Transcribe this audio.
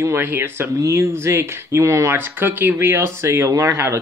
You want to hear some music, you want to watch cooking videos so you'll learn how to